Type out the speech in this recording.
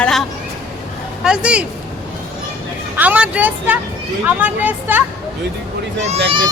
হর্ষদীপ, আমার ড্রেসটা, আমার ড্রেসটা। যদি তুই পরিস, আমি ব্ল্যাক।